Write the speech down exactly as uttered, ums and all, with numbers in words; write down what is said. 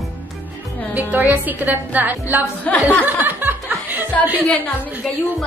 Victoria's Secret na love spell. Sabi nga namin, gayuma.